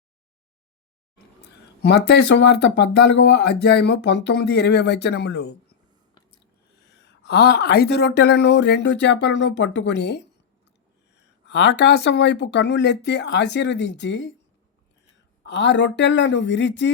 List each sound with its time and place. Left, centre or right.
1.8 s speech: left
6.8 s speech: left
15.4 s speech: left